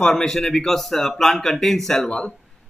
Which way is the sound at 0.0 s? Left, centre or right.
Centre.